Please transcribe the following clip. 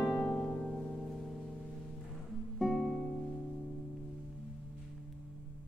(no speech)